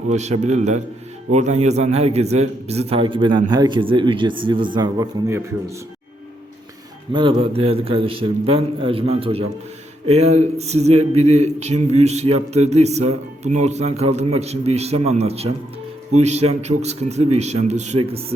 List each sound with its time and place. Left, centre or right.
0.1 s speech: right; by 5.7 s centre
7.1 s speech: right